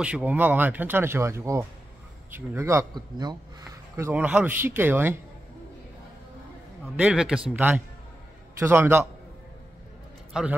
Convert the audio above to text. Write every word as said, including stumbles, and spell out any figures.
오시고 엄마가 많이 편찮으셔가지고 지금 여기 왔거든요. 그래서 오늘 하루 쉴게요. 내일 뵙겠습니다. 죄송합니다. 하루 잘.